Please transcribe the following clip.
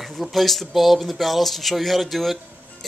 Replace the bulb and the ballast and show you how to do it.